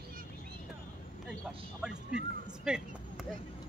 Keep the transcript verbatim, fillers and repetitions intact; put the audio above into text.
এই পাশ আবার speed speed.